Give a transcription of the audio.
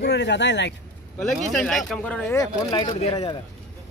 ज्यादा है लाइट। पलक जी, लाइट कम करो रे, कौन लाइट दे रहा ज्यादा?